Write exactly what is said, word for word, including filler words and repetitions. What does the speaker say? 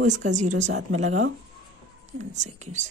इसका जीरो साथ में लगाओ।